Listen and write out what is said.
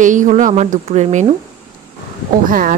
এই হলো আমার দুপুরের মেনু। ও হ্যাঁ, আর